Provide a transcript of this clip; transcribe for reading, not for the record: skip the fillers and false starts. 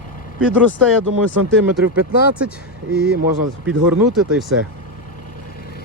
Підросте, я думаю, сантиметрів 15 і можна підгорнути та й все.